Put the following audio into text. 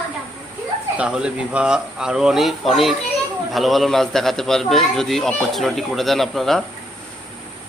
তাহলে বিভা আরও অনেক অনেক ভালো ভালো নাচ দেখাতে পারবে, যদি অপরচুনিটি করে দেন আপনারা।